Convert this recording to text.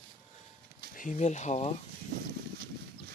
হিমেল হাওয়া।